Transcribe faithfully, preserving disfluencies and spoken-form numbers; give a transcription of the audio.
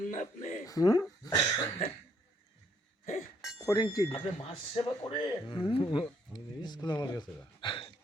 না আপনি? হুম, করেন কি? আপনি মাছ সেবা করেন। স্কুল আমার কাছে।